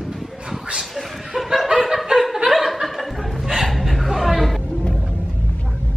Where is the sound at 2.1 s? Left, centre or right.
Centre.